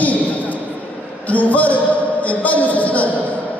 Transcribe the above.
Triunfar en varios escenarios.